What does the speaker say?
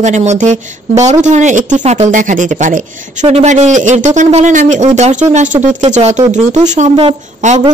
এরদোগানের মধ্যে বড় ধরনের একটি ফাটল দেখা দিতে পারে। শনিবার এরদোগান বলেন, আমি ওই 10 জন রাষ্ট্রদূতকে যত দ্রুত সম্ভব।